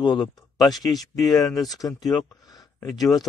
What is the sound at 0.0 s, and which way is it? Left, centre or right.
Speech, left.